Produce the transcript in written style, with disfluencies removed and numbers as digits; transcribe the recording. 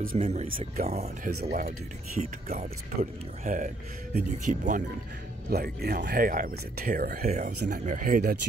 Those memories that God has allowed you to keep, God has put in your head, and you keep wondering, like, you know, hey, I was a terror. Hey, I was a nightmare. Hey, that's